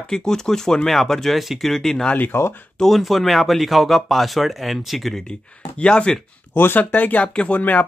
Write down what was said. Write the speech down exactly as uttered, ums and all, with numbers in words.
आपकी कुछ कुछ फोन में यहाँ पर जो है सिक्योरिटी ना लिखा हो तो उन फोन में यहाँ पर लिखा होगा password and security. या फिर हो सकता है कि आपके फोन में यहाँ